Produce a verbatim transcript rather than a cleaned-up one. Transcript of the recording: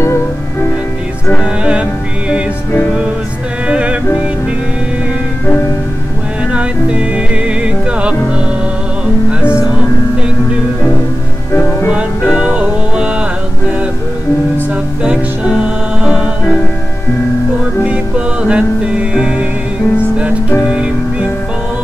And these memories lose their meaning when I think of love as something new. Though I know I'll never lose affection for people and things that came before.